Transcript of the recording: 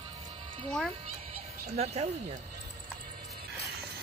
Warm? I'm not telling you.